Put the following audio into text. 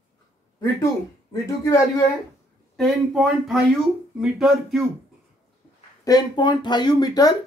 V2 की value है 10.5 meter cube, 10.5 meter.